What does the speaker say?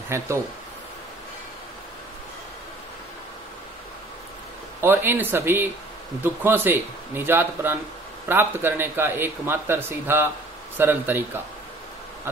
हैं तो। और इन सभी दुखों से निजात प्राप्त करने का एकमात्र सीधा सरल तरीका।